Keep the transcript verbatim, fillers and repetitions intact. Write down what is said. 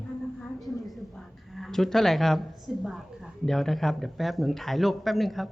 นะคะชุดนี้สิบบาทค่ะ ชุดเท่าไหร่ครับ สิบบาทค่ะ เดี๋ยวนะครับ เดี๋ยวแป๊บหนึ่งถ่ายรูปแป๊บหนึ่งครับ